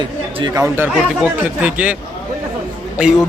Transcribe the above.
যে কাউন্টার কর্তৃপক্ষের থেকে এই।